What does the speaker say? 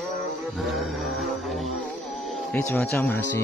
Nah, ini cuaca masih